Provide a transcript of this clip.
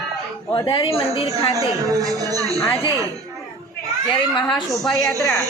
ઓધારી મંદિર ખાતે આજે જ્યારે મહાશોભાયાત્રા.